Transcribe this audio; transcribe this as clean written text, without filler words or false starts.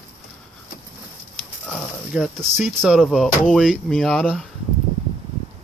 We got the seats out of a 08 Miata.